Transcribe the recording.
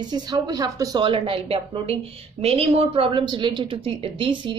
This is how we have to solve, and I'll be uploading many more problems related to these series.